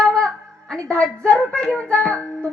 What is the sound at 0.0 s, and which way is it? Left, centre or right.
Music, centre.